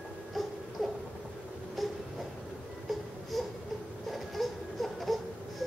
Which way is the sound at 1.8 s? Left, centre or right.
Centre.